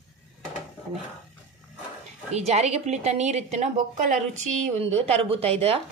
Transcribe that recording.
ಈ ಜಾರಿಗೆ ಪುಳಿತ ನೀರಿತ್ತಿನ ಬೊಕ್ಕಲ ರುಚಿ ಒಂದು ತರಬೂತ.